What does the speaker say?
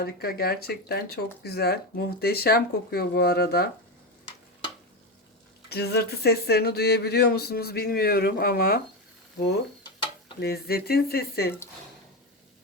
Harika, gerçekten çok güzel. Muhteşem kokuyor bu arada. Cızırtı seslerini duyabiliyor musunuz bilmiyorum ama bu lezzetin sesi.